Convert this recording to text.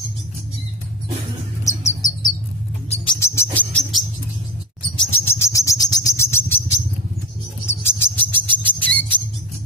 (no speech)